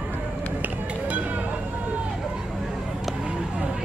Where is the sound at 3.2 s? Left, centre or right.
Right.